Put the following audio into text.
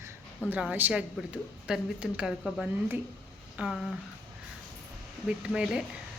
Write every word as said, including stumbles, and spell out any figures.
ಒಂದು ರಾಶಿ ಆಗಿಬಿಡ್ತು. ತನ್ವಿತನ ಕರ್ಕೊಬಂದು ಬಿಟ್ಟ ಮೇಲೆ.